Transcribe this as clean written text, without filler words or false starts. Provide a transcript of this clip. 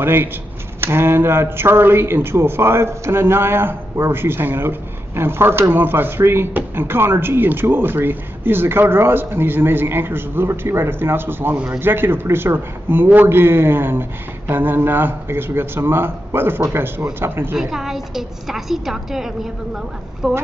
8. And Charlie in 205, and Anaya, wherever she's hanging out, and Parker in 153, and Connor G in 203. These are the color draws, and these are the amazing anchors of Liberty right after the announcements, along with our executive producer, Morgan. And then I guess we got some weather forecast of what's happening today. Hey guys, it's Sassy Doctor, and we have a low of 4.